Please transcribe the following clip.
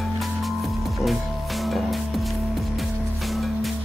اهو.